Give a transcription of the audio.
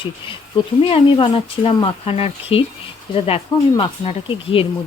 প্রথমে আমি বানাচ্ছিলাম মাখানার ক্ষীর। যেটা দেখো, আমি মাখানাটাকে ঘিয়ের মধ্যে।